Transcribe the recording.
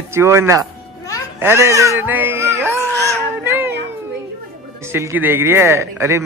चुओ ना। अरे अरे नहीं, नहीं। सिल्की देख रही है। अरे।